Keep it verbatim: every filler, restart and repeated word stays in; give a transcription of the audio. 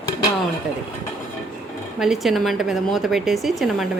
బాగుంటుంది. మళ్ళీ చిన్న మంట మీద మూత పెట్టేసి చిన్న మంట.